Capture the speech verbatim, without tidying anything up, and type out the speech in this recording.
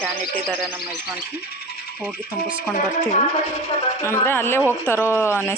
Can ಇಟ್ಟಿದ್ದಾರೆ ನಮ್ಮ ಯಜಮಾನ್ರು. ಹೋಗಿ ತುಂಬಿಸ್ಕೊಂಡು ಬರ್ತೀವಿ. ಅಂದರೆ ಅಲ್ಲೇ ಹೋಗ್ತಾರೋ.